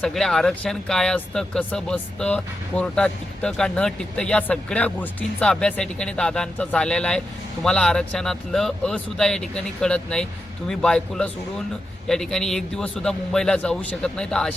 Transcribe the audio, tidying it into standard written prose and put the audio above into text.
सगळ्या आरक्षण काय असतं, कसं बसतं, कोर्टात टिकतं का न टिकतं, या सगळ्या गोष्टींचा अभ्यास या ठिकाणी दादांचा झालेला आहे. तुम्हाला आरक्षणातलं अ सुद्धा या ठिकाणी कळत नाही. तुम्ही बायकोला सोडून या ठिकाणी एक दिवस सुद्धा मुंबईला जाऊ शकत नाही. तर.